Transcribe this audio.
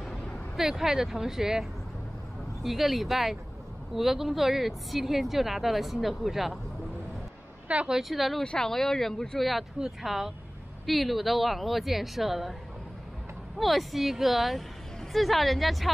最快的同学，一个礼拜5个工作日，7天就拿到了新的护照。在回去的路上，我又忍不住要吐槽秘鲁的网络建设了。墨西哥，至少人家超。